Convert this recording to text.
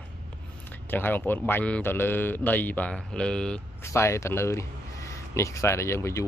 អញ្ចឹងហើយបងប្អូនបាញ់ទៅលើដីបាទលើខ្សែតនើនេះខ្សែដែលយើងបញ្យួ